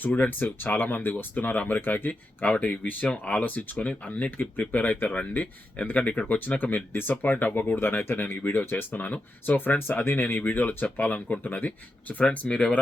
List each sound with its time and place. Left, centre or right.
0.0 s speech: left
2.4 s speech: left
12.5 s speech: centre